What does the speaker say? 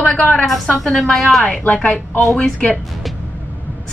Oh my God, I have something in my eye. Like, I always get